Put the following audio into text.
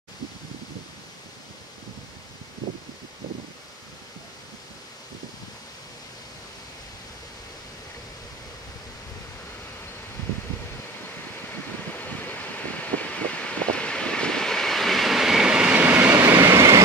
(no speech)